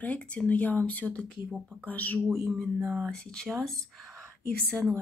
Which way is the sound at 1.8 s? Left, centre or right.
Left.